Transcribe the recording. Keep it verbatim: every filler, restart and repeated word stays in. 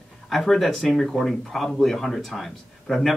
I've heard that same recording probably a hundred times, but I've never